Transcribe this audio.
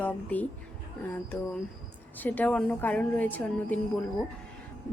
দিই। তো সেটাও অন্য কারণ রয়েছে, অন্যদিন বলবো।